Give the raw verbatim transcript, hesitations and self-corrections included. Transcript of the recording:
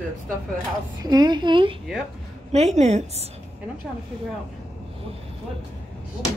The stuff for the house. Mm-hmm. Yep. Maintenance. And I'm trying to figure out what what what.